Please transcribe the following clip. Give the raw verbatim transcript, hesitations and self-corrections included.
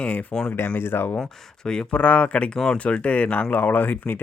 ஃபோனுக்கு டேமேஜ் தான் ஆகும். ஸோ எப்பட்றா கிடைக்கும் அப்படின்னு சொல்லிட்டு நாங்களும் அவ்வளோ வெயிட் பண்ணிகிட்டே.